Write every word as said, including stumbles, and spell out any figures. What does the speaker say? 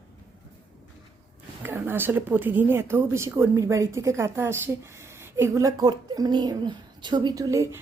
কারণ আসলে প্রতিদিন এত বেশি কর্মীর বাড়ি থেকে কাঁথা আসে, এগুলা করতে মানে ছবি তুলে।